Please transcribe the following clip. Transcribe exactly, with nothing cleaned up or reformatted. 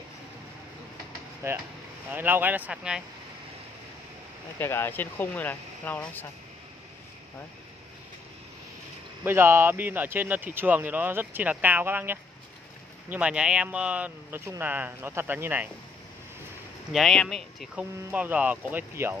Đây ạ. Đấy, lau cái là sạch ngay. Đấy, kể cả trên khung này này, lau nó sạch. Đấy. Bây giờ pin ở trên thị trường thì nó rất chi là cao các bác nhé. Nhưng mà nhà em nói chung là nó thật là như này. Nhà em ấy thì không bao giờ có cái kiểu.